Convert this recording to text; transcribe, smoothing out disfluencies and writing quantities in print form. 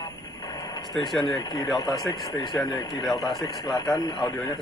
Station Yankee Delta 6, Station Yankee Delta 6, silakan audionya.